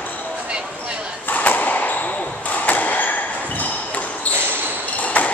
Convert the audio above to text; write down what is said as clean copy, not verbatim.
Okay, playlist.